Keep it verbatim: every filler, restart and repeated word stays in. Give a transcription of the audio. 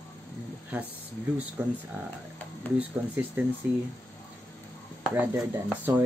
has loose cons- uh, loose consistency rather than soil.